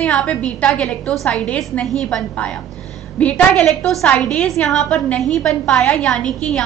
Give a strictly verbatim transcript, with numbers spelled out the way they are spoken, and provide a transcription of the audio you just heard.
यहाँ पे beta galactosidase नहीं बन पाया। बीटा गैलेक्टोसाइडेज यहाँ पर नहीं बन पाया, यानी कि।